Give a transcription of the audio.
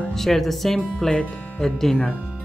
Share the same plate at dinner.